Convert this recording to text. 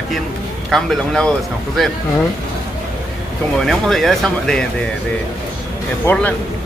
Aquí en Campbell, a un lado de San José. Como veníamos de allá de Portland,